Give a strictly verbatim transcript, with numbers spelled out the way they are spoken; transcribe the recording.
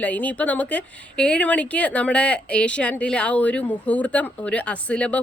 ഇനിയിപ്പോൾ നമുക്ക് ഏഴ് മണിക്ക് നമ്മുടെ ഏഷ്യാനെറ്റിലെ ആ ഒരു മുഹൂർത്തം, ഒരു അസുലഭ.